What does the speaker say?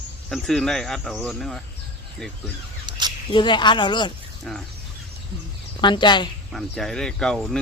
คันซื้อได้อัดเอาโลดนี่วะ เลขปืน อยู่ในอัดเอาโลด มั่นใจ มั่นใจเลย 91